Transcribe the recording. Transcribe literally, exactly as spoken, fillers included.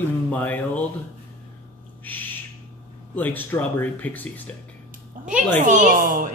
Mild, sh- like strawberry pixie stick. Pixies? Like, Oh,